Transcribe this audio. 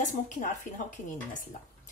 الناس ممكن عارفينها وكاينين الناس لا.